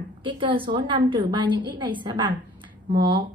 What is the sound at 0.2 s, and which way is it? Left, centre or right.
A woman's voice, right.